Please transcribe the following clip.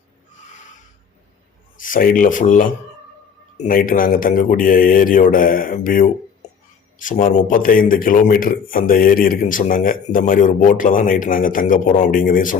சைடில் ஃபுல்லாக நைட்டு நாங்கள் தங்கக்கூடிய ஏரியோட வியூ. சுமார் 35 கிலோமீட்டர் அந்த ஏரி இருக்குன்னு சொன்னாங்க. இந்த மாதிரி ஒரு போட்டில் தான் நைட்டு நாங்கள் தங்க போகிறோம் அப்படிங்கிறதையும் சொன்னாங்க.